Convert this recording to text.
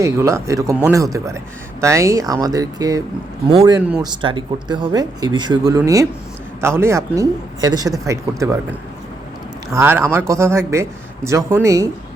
এগুলো এরকম মনে হতে পারে। তাই আমাদেরকে more and more study করতে হবে এই বিষয়গুলো নিয়ে, তাহলেই আপনি এদের সাথে ফাইট করতে পারবেন। আর আমার কথা থাকবে, যখনই